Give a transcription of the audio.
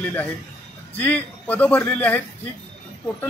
आहे. जी पदं भरलेली आहेत ही टोटल.